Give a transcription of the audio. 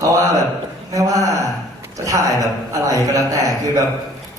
เพราะว่าแบบไม่ว่าจะถ่ายแบบอะไรก็แล้วแต่คือแบบ